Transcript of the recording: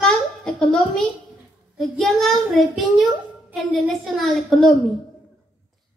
Economy, regional revenue, and the national economy.